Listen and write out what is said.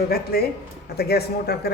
घातले. आता गॅस मोठा करा.